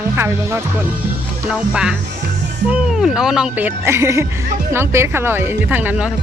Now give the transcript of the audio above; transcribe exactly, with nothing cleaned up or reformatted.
พาไปเบิ่งเนาะทุกคน น้องปลา อู้น้องน้องเป็ด น้องเป็ดค่ะลอยอยู่ทางนั้นเนาะทุก